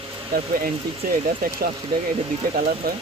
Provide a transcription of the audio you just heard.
তারপরে অ্যান্টিক্সের এটা আছে 180 টাকা, এটা দুইটা কালার হয়।